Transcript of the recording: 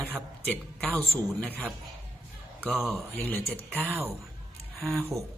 นะครับ 790 นะครับ ก็ยังเหลือ 79 56